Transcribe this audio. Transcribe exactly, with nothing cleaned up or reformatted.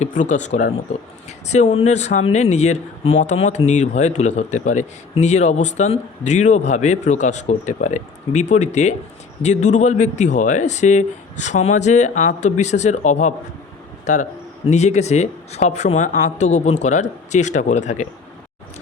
প্রকাশ করার মতো। সে অন্যের সামনে নিজের মতামত নির্ভয়ে তুলে ধরতে পারে, নিজের অবস্থান দৃঢ়ভাবে প্রকাশ করতে পারে। বিপরীতে যে দুর্বল ব্যক্তি হয়, সে সমাজে আত্মবিশ্বাসের অভাব, তার নিজেকে সে সবসময় আত্মগোপন করার চেষ্টা করে থাকে।